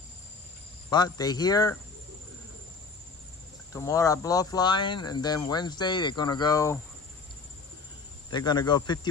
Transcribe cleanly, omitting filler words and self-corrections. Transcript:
But they here tomorrow blowflying, and then Wednesday they're gonna go 50